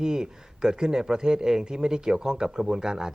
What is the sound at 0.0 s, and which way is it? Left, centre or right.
Speech, centre.